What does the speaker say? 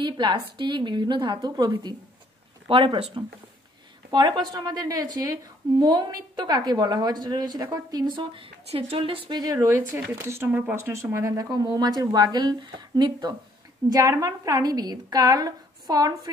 Plastic, বিভিন্ন ধাতু প্রভৃতি। পরের প্রশ্ন আমাদের রয়েছে মৌ নৃত্য কাকে বলা হয়, যেটা রয়েছে দেখো 346 পেজে রয়েছে 33 নম্বর প্রশ্নের সমাধান। দেখো মৌমাছির ওয়াগেল নৃত্য। German প্রাণীবিদ curl von